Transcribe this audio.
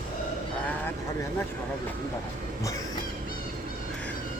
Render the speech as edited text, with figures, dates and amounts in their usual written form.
아, 하루에 하나씩 와가지고 본다.